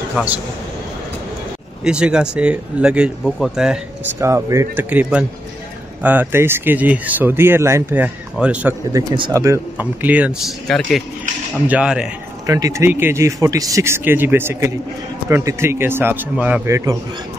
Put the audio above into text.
दिखा सकूँ। इस जगह से लगेज बुक होता है। इसका वेट तकरीबन 23 kg Saudi airline पे है और इस वक्त देखें सब हम क्लियरेंस करके हम जा रहे हैं। 23 kg, 46 kg basically 23 के हिसाब से हमारा वेट होगा।